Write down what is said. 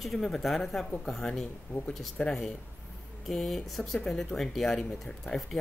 जो मैं बता रहा था आपको कहानी, वो कुछ इस तरह है कि सबसे पहले तो NTRE method था।